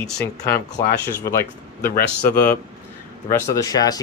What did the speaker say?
Heatsink kind of clashes with like the rest of the chassis.